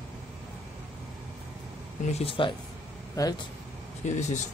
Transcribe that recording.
Make it 5, right? See, this is